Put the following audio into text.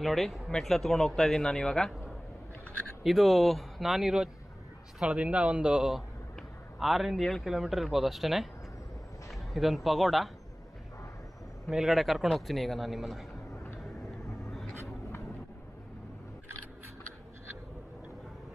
ನೋಡಿ, ಮೆಟ್ಲು ಹತ್ಕೊಂಡು ಹೋಗ್ತಾ ಇದ್ದೀನಿ ನಾನು ಇವಾಗ. ಇದು ನಾನಿರೋ ಸ್ಥಳದಿಂದ ಒಂದು 6ರಿಂದ 7 ಕಿಲೋಮೀಟರ್ ಇರ್ಬೋದು ಅಷ್ಟೇ. ಇದೊಂದು ಪಗೋಡ. ಮೇಲ್ಗಡೆ ಕರ್ಕೊಂಡು ಹೋಗ್ತೀನಿ ಈಗ ನಾನು ನಿಮ್ಮನ್ನು.